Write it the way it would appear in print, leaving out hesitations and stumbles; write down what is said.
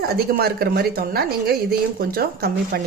அதிகமாக இருக்கிற மாதிரி தோணுனா நீங்கள் இதையும் கொஞ்சம் கம்மி பண்ணி.